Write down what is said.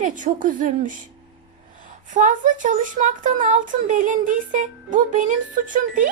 Çok üzülmüş. Fazla çalışmaktan altın delindiyse bu benim suçum değil.